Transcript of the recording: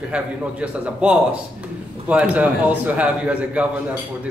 To have you not just as a boss, but also have you as a governor for this.